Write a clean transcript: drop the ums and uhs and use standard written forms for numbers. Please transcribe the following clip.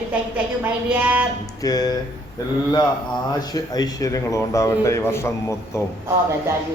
Thank you, thank you, my dear. Okay, എല്ലാ ഐശ്വര്യങ്ങളും ഉണ്ടാവട്ടെ ഈ വർഷം മൊത്തം. Okay, thank you.